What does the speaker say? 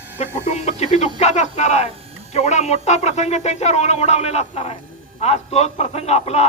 ते कुटुंब किती दुःखात असणार आहे, केवढा मोठा प्रसंग त्यांच्यावर ओढावलेला असणार आहे. आज तोच प्रसंग आपला.